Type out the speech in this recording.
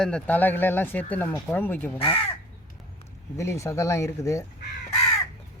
இந்த தலைகளெல்லாம் சேர்த்து நம்ம குழம்பு வைக்க போகிறோம். இதுலேயும் சதெல்லாம் இருக்குது.